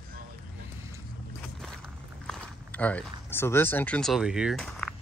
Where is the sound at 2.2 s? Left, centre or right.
Centre.